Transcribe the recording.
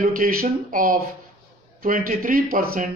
Allocation of 23%